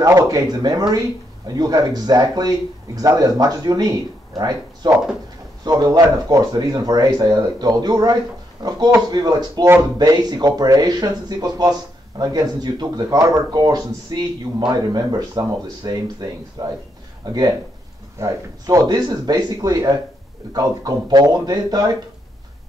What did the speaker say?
Allocate the memory, and you'll have exactly as much as you need, right? So we'll learn, of course, the reason for race, I told you, right? And of course, we will explore the basic operations in C++. And again, since you took the Harvard course in C, you might remember some of the same things, right? Again, right? So this is basically a called compound data type.